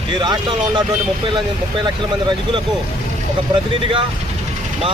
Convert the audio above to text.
ఈ రాష్ట్రంలో ఉన్నటువంటి 30 లక్షల మంది రజకులకు ఒక ప్రతినిధిగా మా